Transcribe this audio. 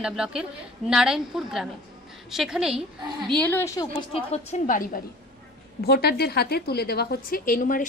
ব্লকের নারায়ণপুর গ্রামে। সেখানেই বিএলও এসে উপস্থিত হচ্ছেন বাড়ি বাড়ি। ভোটারদের হাতে তুলে দেওয়া হচ্ছে।